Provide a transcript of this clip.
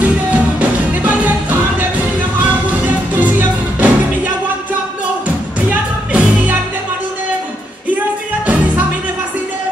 Them. Never yet call them name or put them to shame. Give me a one job now. Me a do million, them a do them. Here's me a do this and me never see them.